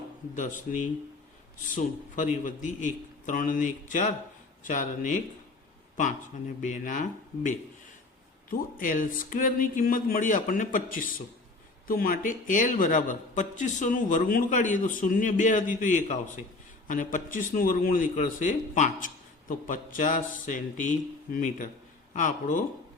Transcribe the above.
10ની 0, ફરી વધી એક, ત્રણ ને એક ચાર, ચાર અને એક પાંચ અને બેના બે. તો એલ સ્ક્વેરની કિંમત મળી આપણને 2500. તો માટે એલ બરાબર 2500નું વર્ગમૂળ કાઢીએ તો શૂન્ય બે હતી તો એક આવશે અને 25નું વર્ગમૂળ નીકળશે પાંચ, તો 50 સેન્ટીમીટર. આ આપણો.